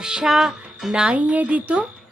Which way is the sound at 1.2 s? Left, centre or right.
Right.